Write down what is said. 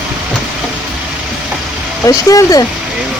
Hoş geldin.